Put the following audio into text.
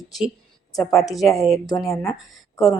चपाती जी आहे एक दोन यांना करून.